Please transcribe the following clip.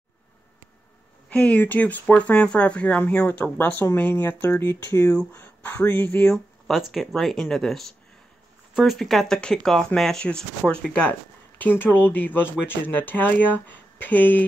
Hey YouTube, Sportfan Forever here. I'm here with the WrestleMania 32 preview. Let's get right into this. First, we got the kickoff matches. Of course, we got Team Total Divas, which is Natalya, Paige,